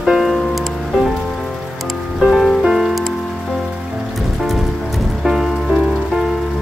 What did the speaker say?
(no speech)